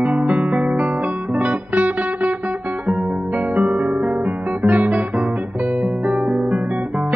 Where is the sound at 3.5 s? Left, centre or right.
Right.